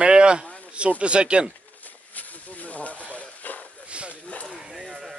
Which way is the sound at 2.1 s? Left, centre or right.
Left.